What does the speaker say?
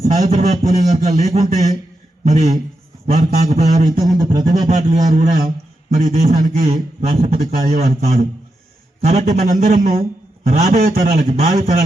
సావిత్రిబాయి పూలే గారు లేకుంటే మరి వారు కాకపోయారు. ఇంతకుముందు ప్రతిభా పాటిల్ గారు కూడా మరి దేశానికి రాష్ట్రపతి అయ్యేవారు కాదు. కాబట్టి మనందరము రాబోయే తరాలకి, భావి తరాలకి.